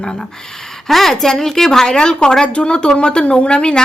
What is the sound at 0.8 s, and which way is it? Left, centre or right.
A woman's voice, centre.